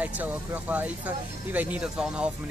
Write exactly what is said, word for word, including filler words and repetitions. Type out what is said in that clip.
Zo ook nog wel even. Wie weet niet dat we al een half minuut.